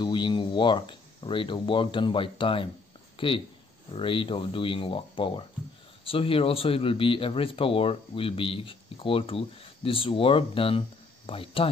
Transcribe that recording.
Doing work, rate of work done by time. Okay, rate of doing work power. So here also it will be average power will be equal to this work done by time.